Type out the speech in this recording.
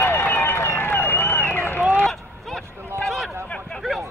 Watch the line, don't watch the ball.